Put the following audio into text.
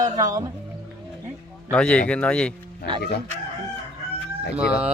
Rõ mà. Nói gì cứ nói gì? Nói gì có. Mà.